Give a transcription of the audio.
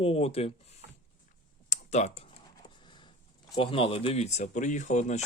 Так. Погнали, дивіться, приїхали, значить.